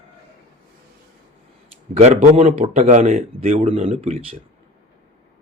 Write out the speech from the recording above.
గర్భమును పుట్టగానే దేవుడు నన్ను పిలిచాను.